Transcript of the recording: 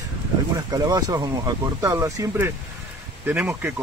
Algunas calabazas vamos a cortarlas. Siempre tenemos que